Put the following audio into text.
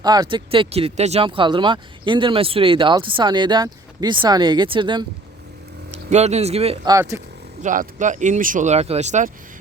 Artık tek kilitte cam kaldırma. İndirme süreyi de 6 saniyeden 1 saniye getirdim. Gördüğünüz gibi artık rahatlıkla inmiş olur arkadaşlar.